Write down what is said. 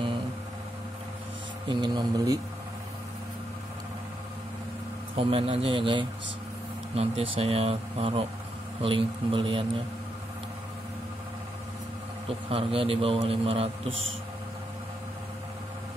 Ingin membeli, komen aja ya guys, nanti saya taruh link pembeliannya. Untuk harga di bawah 500.